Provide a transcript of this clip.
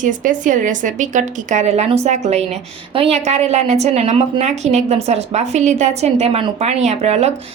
Special recipe કટકી કારેલાનું શાક લઈને. તો અહીંયા કારેલાને છે ને નમક નાખીને એકદમ સરસ બાફી લીધા છે ને તેમાંનું પાણી આપણે અલગ.